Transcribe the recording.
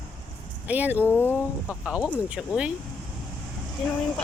Ayan, oh. Kakaawa man siya, uy. Sino yung